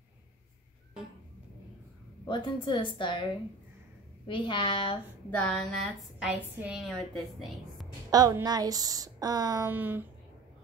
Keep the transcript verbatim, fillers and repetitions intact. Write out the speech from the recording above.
Welcome to the store. We have donuts, ice cream, and with this thing. Oh, nice. Um.